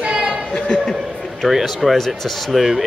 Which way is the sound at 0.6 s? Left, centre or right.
Left.